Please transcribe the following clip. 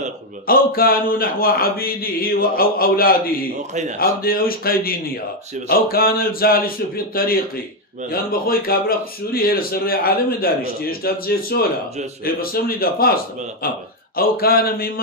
أو كانوا نحو عبيده أو أولاده. عبده أوش قيدينيا. أو كان الجالس في الطريق. يعني بخوي كابرا قصوري هي لسر عالم دانشتي هشتا زي سولا. بس مني دا پاس. أو كان ممن.